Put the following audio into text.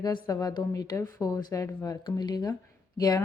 2.25 metre, four side work ملے گا۔ 11۔